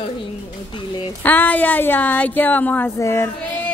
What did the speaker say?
Inútiles. Ay, ay, ay, ¿qué vamos a hacer?